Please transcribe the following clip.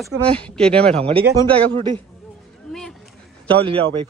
इसको मैं केटीएम में बैठाऊंगा, ठीक है? कौन पिलाएगा फ्रूटी? मैं। जाओ ले आओ भाई।